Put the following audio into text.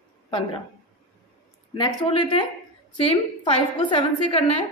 15। Next और लेते हैं, सेम 5 को 7 से करना है।